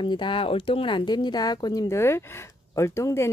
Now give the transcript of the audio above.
합니다. 얼똥은 안됩니다. 꽃님들. 얼똥되는.